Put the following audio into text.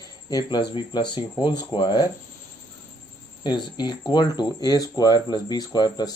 A plus b plus c whole square is equal to a square plus b square plus